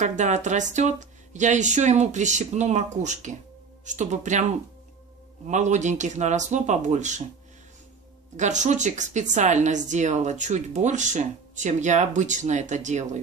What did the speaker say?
Когда отрастет, я еще ему прищипну макушки, чтобы прям молоденьких наросло побольше. Горшочек специально сделала чуть больше, чем я обычно это делаю.